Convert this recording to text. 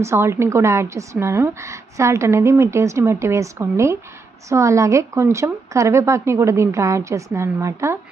సాల్ట్ని కూడా యాడ్ చేస్తున్నాను. సాల్ట్ అనేది మీ టేస్ట్ని బట్టి వేసుకోండి. సో అలాగే కొంచెం కరివేపాకుని కూడా దీంట్లో యాడ్ చేస్తున్నాను అనమాట.